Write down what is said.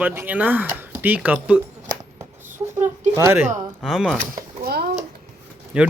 பார்த்தீங்கன்னா tea cup. சூப்பரா. பாரு. ஆமாம். வாவ். எப்படி?